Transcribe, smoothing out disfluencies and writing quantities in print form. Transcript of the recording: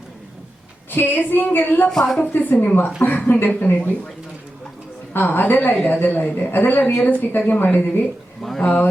Chasing ಎಲ್ಲ part of the cinema definitely. ಹಾ, ಅದೆಲ್ಲ ಇದೆ, ಅದೆಲ್ಲ ಇದೆ. ಅದೆಲ್ಲ ರಿಯಲಿಸ್ಟಿಕ್ ಆಗಿ ಮಾಡಿದೀವಿ.